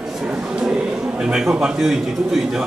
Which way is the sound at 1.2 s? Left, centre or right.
Centre.